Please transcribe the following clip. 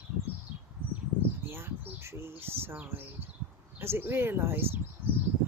And the apple tree sighed as it realised.